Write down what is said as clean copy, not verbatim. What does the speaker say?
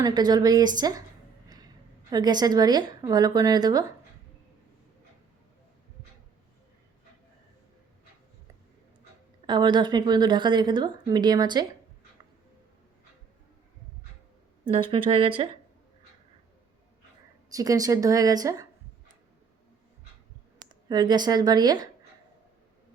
অনেকটা জল বেরিয়ে এসছে। এবার গ্যাস আঁচ বাড়িয়ে ভালো করে নেড়ে দেবো। আবার 10 মিনিট পর্যন্ত ঢাকা দিয়ে রেখে দেবো মিডিয়াম আঁচে। 10 মিনিট হয়ে গেছে, চিকেন সেদ্ধ হয়ে গেছে। এবার গ্যাসের আঁচ বাড়িয়ে।